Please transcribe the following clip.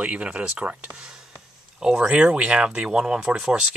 Even if it is correct. Over here we have the 1/144 scale.